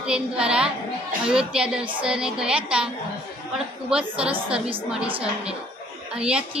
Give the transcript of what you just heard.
Train દ્વારા અયોધ્યા દર્શને ગયા હતા, પણ ખૂબ જ સરસ સર્વિસ મળી છે અમને અહીંયાથી.